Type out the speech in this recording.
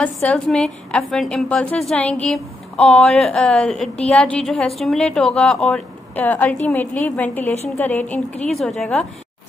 Sales में efferent impulses जाएंगी और DRG जो है स्टिमुलेट होगा और अल्टीमेटली वेंटिलेशन का रेट इंक्रीज हो जाएगा।